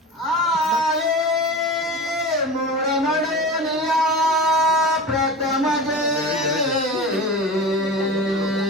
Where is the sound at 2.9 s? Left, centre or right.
Centre.